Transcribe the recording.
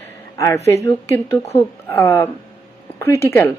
আর Facebook কিন্তু খুব critical.